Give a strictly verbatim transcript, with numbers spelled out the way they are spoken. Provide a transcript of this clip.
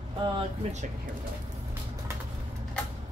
Uh, cream of chicken, here we go.